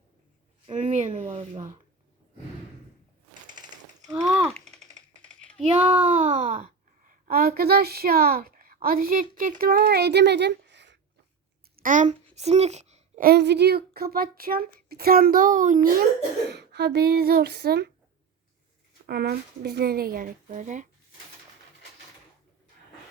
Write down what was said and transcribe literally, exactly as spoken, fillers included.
Ölmeyelim valla. Aa, ya arkadaşlar, ateş edecektim ama edemedim. Em, şimdi em, videoyu kapatacağım. Bir tane daha oynayayım. Haberiniz olsun. Anam, biz nereye geldik böyle?